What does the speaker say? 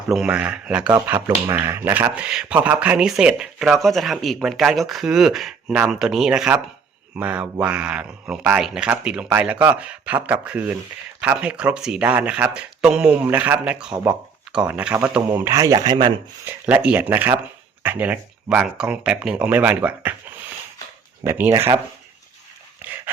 ลงมาแล้วก็พับลงมานะครับ พอพับข้างนี้เสร็จเราก็จะทำอีกเหมือนกันก็คือนำตัวนี้นะครับ มาวางลงไปนะครับ ติดลงไปแล้วก็พับกลับคืน พับให้ครบสี่ด้านนะครับ ตรงมุมนะครับนะขอบอกก่อนนะครับ ว่าตรงมุมถ้าอยากให้มันละเอียดนะครับอ่ะเดี๋ยวนะวางกล้องแป๊บหนึ่งเอาไม่วางดีกว่าอ่ะ แบบนี้นะครับ